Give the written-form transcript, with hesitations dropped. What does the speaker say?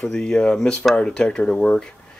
For the misfire detector to work.